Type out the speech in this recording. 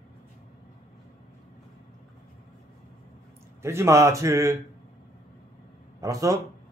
떼지 마, 7. 알았어?